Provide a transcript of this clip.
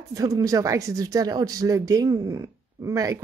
Dat ik mezelf eigenlijk zit te vertellen, oh, het is een leuk ding. Maar ik